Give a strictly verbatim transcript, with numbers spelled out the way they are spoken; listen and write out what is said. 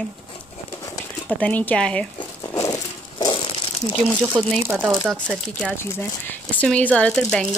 पता नहीं क्या है, क्योंकि मुझे ख़ुद नहीं पता होता अक्सर कि क्या चीज़ें हैं। इसमें मेरी ज़्यादातर बैंगल।